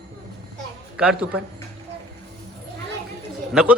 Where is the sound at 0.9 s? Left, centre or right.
Centre.